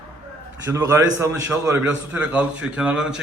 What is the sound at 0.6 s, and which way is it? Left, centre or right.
A man's voice, centre.